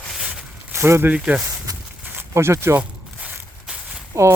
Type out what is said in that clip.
보여드릴게. 보셨죠?